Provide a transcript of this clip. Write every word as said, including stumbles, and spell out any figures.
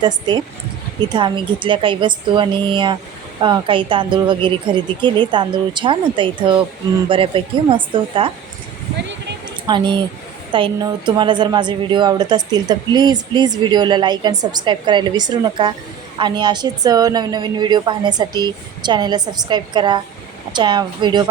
असते. इथं आम्ही घेतल्या काही वस्तू आणि काही तांदूळ वगैरे खरेदी केले. तांदूळ छान होता इथं, बऱ्यापैकी मस्त होता. आणि ताईंनो, तुम्हाला जर माझे व्हिडिओ आवडत असतील तर प्लीज प्लीज व्हिडिओला लाईक आणि सबस्क्राईब करायला विसरू नका. आणि असेच नवीन नवीन व्हिडिओ पाहण्यासाठी चॅनलला सबस्क्राईब करा. च्या व्हिडिओ.